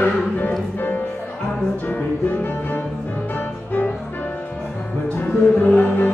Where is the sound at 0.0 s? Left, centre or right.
Left.